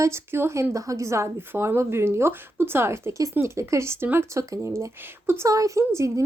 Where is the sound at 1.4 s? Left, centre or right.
Right.